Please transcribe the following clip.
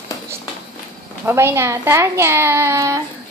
Bye-bye na. Tanya!